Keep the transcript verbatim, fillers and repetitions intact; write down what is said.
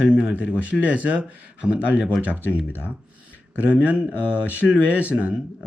설명을 드리고 실내에서 한번 날려볼 작정입니다. 그러면 어, 실외에서는.